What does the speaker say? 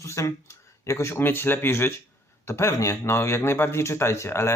Z tym jakoś umieć lepiej żyć, to pewnie, no jak najbardziej czytajcie, ale.